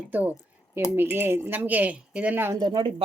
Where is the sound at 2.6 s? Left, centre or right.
Right.